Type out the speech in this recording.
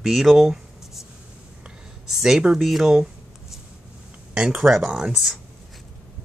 Beetle, Saber Beetle, and Krebons.